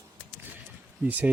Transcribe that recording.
Y